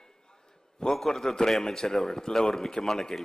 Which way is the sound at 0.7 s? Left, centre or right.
Centre.